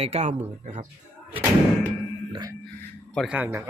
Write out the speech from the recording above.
90,000นะครับ นะ ค่อนข้างหนัก